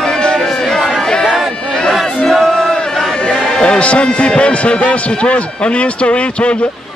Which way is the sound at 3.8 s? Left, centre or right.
Left.